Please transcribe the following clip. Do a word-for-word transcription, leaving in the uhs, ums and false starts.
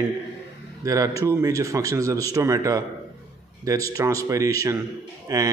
There are two major functions of stomata, that's transpiration and